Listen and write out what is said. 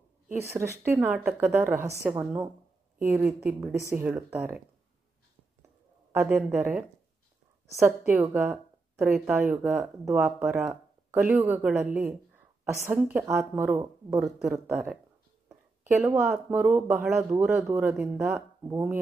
ಈ ಸೃಷ್ಟಿ ನಾಟಕದ ರಹಸ್ಯವನ್ನು ಈ ರೀತಿ ಬಿಡಿಸಿ ಹೇಳುತ್ತಾರೆ. ಅದೆಂದರೆ ಸತ್ಯಯುಗ, ತ್ರೇತಾಯುಗ, ದ್ವಾಪರ, ಕಲಿಯುಗಗಳಲ್ಲಿ ಅಸಂಖ್ಯ ಆತ್ಮರು ಬರುತ್ತಿರುತ್ತಾರೆ. ಕೆಲವು ಆತ್ಮರು ಬಹಳ ದೂರ ದೂರದಿಂದ ಭೂಮಿಯ.